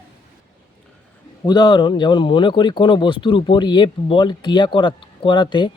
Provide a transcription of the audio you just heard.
উদাহরণ যেমন মনে করি কোনো বস্তুর উপর এফ বল ক্রিয়া করাতে।